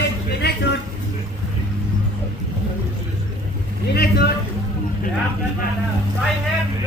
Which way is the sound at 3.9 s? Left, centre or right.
Left.